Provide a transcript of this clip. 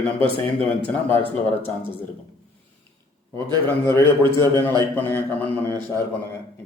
Number சேர்ந்து வந்துச்சுன்னா பாக்ஸில் வர சான்சஸ் இருக்கும். ஓகே ஃப்ரெண்ட்ஸ், இந்த வீடியோ பிடிச்சது அப்படின்னா லைக் பண்ணுங்கள், கமெண்ட் பண்ணுங்கள், ஷேர் பண்ணுங்கள்.